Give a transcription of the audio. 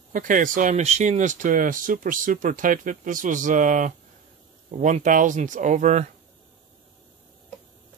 Okay, so I machined this to a super, super tight fit. This was 1/1000th over.